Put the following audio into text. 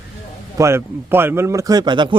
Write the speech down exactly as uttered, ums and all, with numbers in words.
ปล่อยปล่อยมันมันเคยไปทางพุ่น